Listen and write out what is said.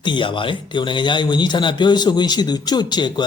သိရပါတယ်။တရုတ်နိုင်ငံခြားရေးဝန်ကြီးဌာနပြောရေးဆိုခွင့်ရှိသူကြွကျဲကွ